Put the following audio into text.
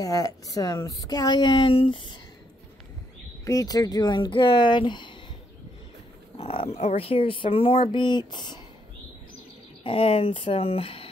Got some scallions. Beets are doing good. Over here's some more beets and some